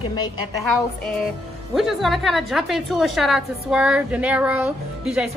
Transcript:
Can make at the house, and we're just gonna kind of jump into it. Shout out to Swerve, Deniro, DJ.